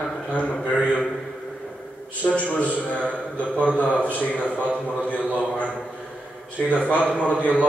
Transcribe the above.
At the time of burial, such was the parda of Sayyida Fatima radiallahu anha. Sayyida Fatima radiallahu